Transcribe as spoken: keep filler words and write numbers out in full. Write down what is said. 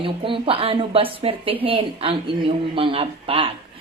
Kung paano ba swertehin ang inyong mga bag.